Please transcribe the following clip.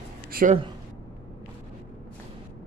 Sure.